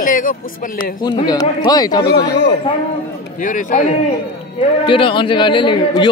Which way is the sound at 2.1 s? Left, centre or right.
Left.